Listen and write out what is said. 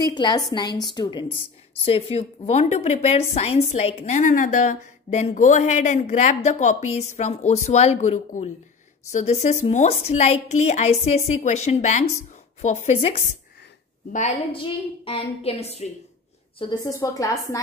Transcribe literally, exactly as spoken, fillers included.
Class nine students. So if you want to prepare science like none another, then go ahead and grab the copies from Oswal Gurukul. So this is most likely I C S E question banks for physics, biology and chemistry. So this is for class nine.